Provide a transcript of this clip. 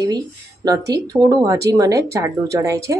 એવી નથી, થોડું હજી મને જાડું જણાય છે.